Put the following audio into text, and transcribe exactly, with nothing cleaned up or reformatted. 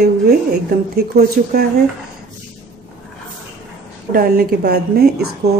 हुए एकदम थिक हो चुका है। डालने के बाद में इसको।